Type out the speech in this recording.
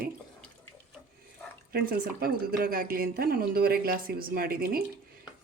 Friends, ಒಂದು ಸ್ವಲ್ಪ ಉದುದ್ರಾಗಲಿ ಅಂತ ನಾನು 1.5 ಗ್ಲಾಸ್ ಯೂಸ್ ಮಾಡಿದ್ದೀನಿ.